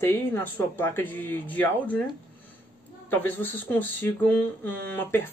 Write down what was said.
Na sua placa de áudio, né? Talvez vocês consigam uma performance.